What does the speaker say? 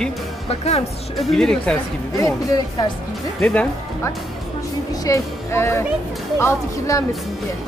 Bakar mısın? Şu öbürünü göster. Bilerek ters giydi değil mi onu? Evet, bilerek ters giydi. Neden? Bak çünkü altı kirlenmesin diye.